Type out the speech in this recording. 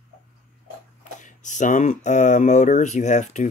Some motors you have to